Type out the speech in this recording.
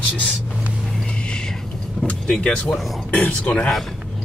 Then guess what? It's gonna happen.